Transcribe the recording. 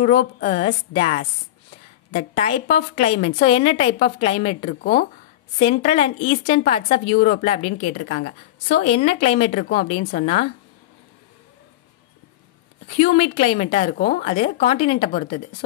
Europe is dash. The type of climate. So என்ன type of climate இருக்கும் central and eastern parts of யூரோப்பில் அப்படின்னு கேட்டிருக்காங்க. So என்ன climate இருக்கும் அப்படின்னு சொன்னால் ஹியூமிட் கிளைமேட்டாக இருக்கும். அது காண்டினென்ட்டை பொறுத்தது. ஸோ.